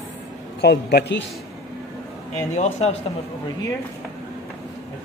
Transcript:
Called Butties. And they also have some over here.